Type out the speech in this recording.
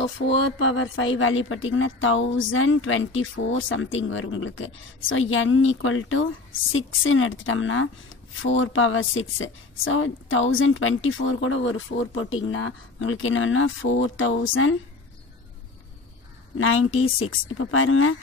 4 power 5 value பார்த்தீங்கன்னா 1024 something வரும் உங்களுக்கு. So n equal to 6ன்னு எடுத்துட்டோம்னா 4 power 6. So 1024 கூட ஒரு 4 போட்டிங்கன்னா உங்களுக்கு என்ன வேணும்னா 4096. இப்போ பாருங்கள்.